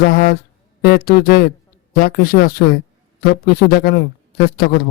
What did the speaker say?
জাহাজ, A to Z যা কিছু আছে সব কিছু দেখানোর চেষ্টা করব।